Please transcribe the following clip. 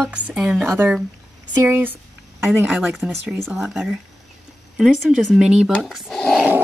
Books and other series, I think I like the mysteries a lot better. And there's some just mini books.